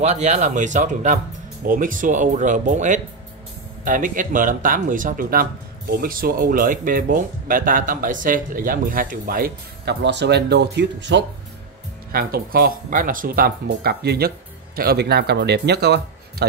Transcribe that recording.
Watt giá là 16 triệu 5. Bộ mic Shure UR4S Mic SM58 16 triệu 5. Bộ mic Shure ULXB4 Beta 87C là giá 12 triệu 7. Cặp loa Spendo thiếu thùng xốp, hàng tồn kho, bác là sưu tầm một cặp duy nhất. Ở Việt Nam cặp là đẹp nhất các bác. Tại